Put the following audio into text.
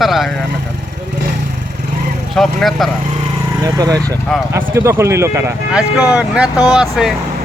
নেতারা এখানে খালি। সব নেতারা। নেতারা এসে। হ্যাঁ। আজকে দখল নিল কারা? আজকে নেতাও আছে।